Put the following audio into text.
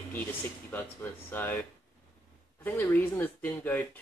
50 to 60 bucks for this. So I think the reason this didn't go